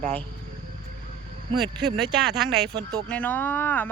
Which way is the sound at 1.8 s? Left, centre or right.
Centre.